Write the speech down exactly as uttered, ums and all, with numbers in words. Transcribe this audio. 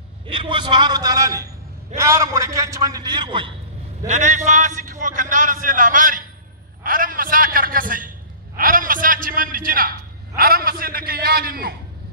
Irkoy subhanahu wa ta'ala ne ya aran bore kan cimandi di irkoy da dai fasiki fo kan daran sai labari aran masa karkasai aran masa cimandi jina aran masa da kai yadin no.